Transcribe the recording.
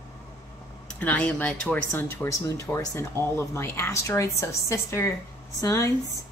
And I am a Taurus Sun, Taurus Moon, Taurus, and all of my asteroids, so sister signs.